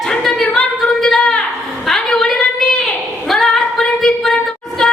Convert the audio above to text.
छंद निर्माण करून दिला आणि वडिलांनी मला आजपर्यंत इथपर्यंत.